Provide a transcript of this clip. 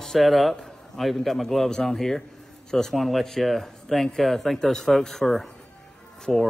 Set up. I even got my gloves on here. So I just want to let you thank those folks for